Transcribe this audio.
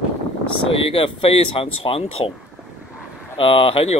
是一个非常传统，很有。